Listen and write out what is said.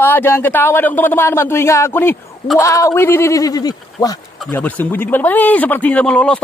Jangan ketawa dong teman-teman, bantuin aku nih. Wow, ini. Wah, dia bersembunyi di balik-balik. Sepertinya mau lolos.